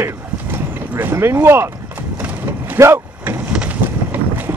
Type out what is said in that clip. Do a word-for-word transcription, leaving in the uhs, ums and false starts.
Rhythm in one. Go.